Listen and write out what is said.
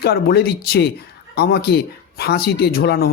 বলে দিচ্ছে আমাকে ফাঁসিতে ঝোলানো।